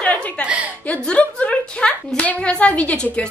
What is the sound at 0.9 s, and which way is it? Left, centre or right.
A woman's voice, left.